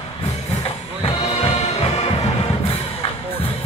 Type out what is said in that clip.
(no speech)